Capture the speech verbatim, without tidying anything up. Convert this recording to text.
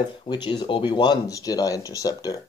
Which is Obi-Wan's Jedi Interceptor.